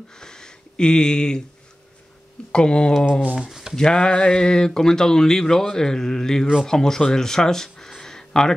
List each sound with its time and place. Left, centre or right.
0.1 s a sound: centre
2.5 s speech: centre
3.1 s speech: centre
3.3 s speech: centre
3.7 s speech: centre